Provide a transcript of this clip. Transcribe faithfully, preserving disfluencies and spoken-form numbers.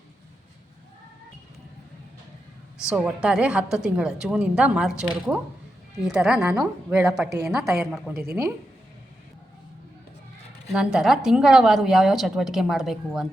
So ಒಟ್ಟಾರೆ ಹತ್ತು ತಿಂಗಳು, ಜೂನಿಂದ ಮಾರ್ಚ್ವರೆಗೂ ಈ ಥರ ನಾನು ವೇಳಾಪಟ್ಟಿಯನ್ನು ತಯಾರು ಮಾಡ್ಕೊಂಡಿದ್ದೀನಿ. ನಂತರ ತಿಂಗಳವಾರು ಯಾವ್ಯಾವ ಚಟುವಟಿಕೆ ಮಾಡಬೇಕು ಅಂತ.